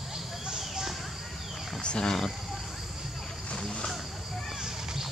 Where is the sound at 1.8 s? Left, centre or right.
Left.